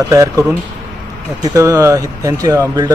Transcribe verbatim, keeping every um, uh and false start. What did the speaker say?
तयार करून तिथं त्यांचे बिल्डर.